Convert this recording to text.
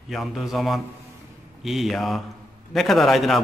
Yandığı zaman iyi ya. Ne kadar Aydın abi?